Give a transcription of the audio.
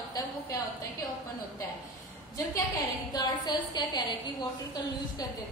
होता है वो क्या होता है कि ओपन होता है। जब क्या कह रहे हैं कि गार्ड सेल्स क्या कह रहे हैं कि वाटर को लूज कर देते।